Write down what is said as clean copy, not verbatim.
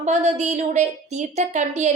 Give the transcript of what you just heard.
Pamba നദിയിലൂടെ തീട്ടക്കണ്ടിയല്ല.